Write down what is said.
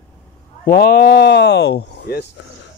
Wow. Yes.